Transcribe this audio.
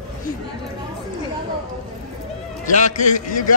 Jackie, you got.